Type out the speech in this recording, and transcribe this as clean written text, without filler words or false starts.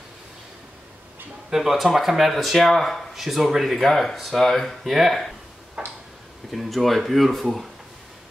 Then by the time I come out of the shower, she's all ready to go. So yeah, we can enjoy a beautiful